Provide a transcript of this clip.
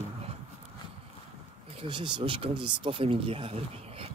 Fait que c'est ça, je compte des histoires familiales. Puis.